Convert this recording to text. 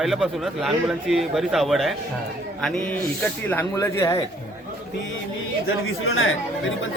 पहिल्यापासूनच लहान मुलांची बरीच आवड आहे आणि इकडची लहान मुलं जी आहेत ती मी जर दिसलो नाही तरी पण.